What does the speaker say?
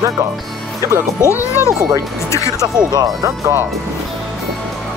なんかやっぱなんか女の子が言ってくれた方がなんか。